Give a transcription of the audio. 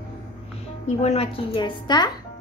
Y bueno, aquí ya está.